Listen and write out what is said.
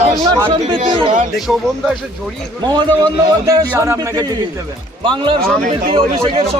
বাংলার সম্প্রীতি, মমতা বন্দ্যোপাধ্যায়ের সম্প্রীতি, বাংলার সম্প্রীতি, অভিষেকের।